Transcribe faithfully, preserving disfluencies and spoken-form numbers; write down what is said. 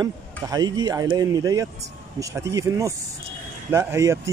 فهيجي هيلاقي ان ديت مش هتيجي في النص، لا هي بتيجي.